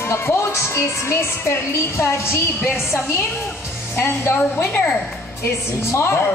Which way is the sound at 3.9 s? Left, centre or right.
Left.